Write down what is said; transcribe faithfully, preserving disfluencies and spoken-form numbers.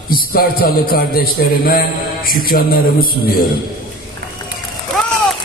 Ispartalı kardeşlerime şükranlarımı sunuyorum.